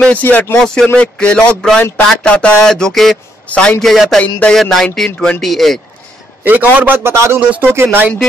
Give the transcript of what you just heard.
इसी एटमॉस्फेयर में Kellogg Brian pact आता है जो कि साइन किया जाता है in the year 1928। एक और बात बता दूं दोस्तों कि